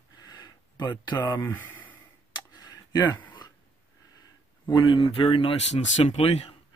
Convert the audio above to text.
But yeah, went in very nice and simply.